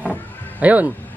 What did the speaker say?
Ayun.